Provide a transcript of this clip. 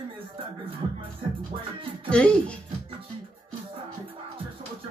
Eesh.